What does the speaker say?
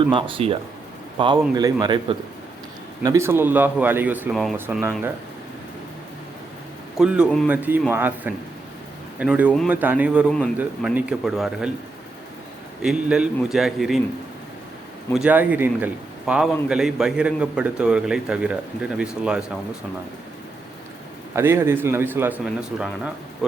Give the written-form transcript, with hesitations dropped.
மாசியா, பாவங்களை மறைப்பது. நபி ஸல்லல்லாஹு அலைஹி வஸல்லம் அவங்க சொன்னாங்க, குல்லு உம்மதி முஆஃபன், என்னுடைய உம்மத் அனைவரும் மன்னிக்கப்படுவார்கள். இல்லல் முஜாஹிரின், முஜாஹிரீன்கள் பாவங்களை பகிரங்கப்படுத்துபவர்களை தவிர என்று நபி ஸல்லல்லாஹு அலைஹி வஸல்லம் அவங்க சொன்னாங்க. அதே ஹதீஸில் நபி ஸல்லல்லாஹு அலைஹி வஸல்லம் என்ன சொல்கிறாங்கன்னா, ஒரு